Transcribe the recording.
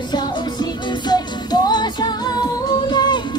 少心碎，多少无奈。